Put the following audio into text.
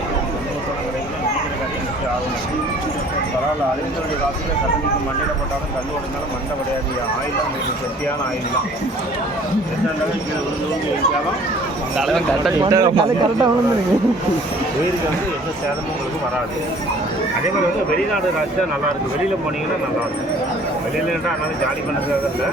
சந்தோஷம் கிடைக்கணும், நினைக்கிற காரியம் நிச்சயம் ஆகணும். பரவாயில்ல. அரவிந்தருடைய ராசியில் கல்லணிக்கு மண்டையில் போட்டாலும் கல் உடைஞ்சாலும் மண்டை உடையாது. ஆயில் தான் உங்களுக்கு கெட்டியான ஆயில் தான். எத்தனை தடவை கீழே விழுந்து விழுந்து வைச்சாலும் தலைவன் கரெக்டாக கரெக்டாக விழுந்துருங்க. உயிருக்கு வந்து எந்த சேதமும் உங்களுக்கு வராது. அதே மாதிரி வந்து வெளிநாடு ராசி தான் நல்லாயிருக்கு. வெளியில் போனீங்கன்னா நல்லாயிருக்கும். வெளியில அதனால ஜாலி பண்ணதுக்காக இல்லை.